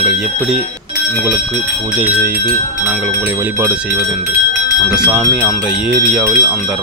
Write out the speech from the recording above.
எப்படி உங்களுக்கு பூஜை செய்து நாங்கள் உங்களை வழிபாடு செய்வது என்று. அந்த சாமி அந்த ஏரியாவில் அந்த.